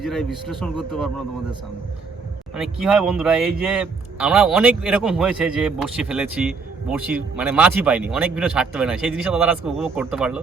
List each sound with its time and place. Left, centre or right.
0.0 s a man's voice: centre
2.6 s a man's voice: centre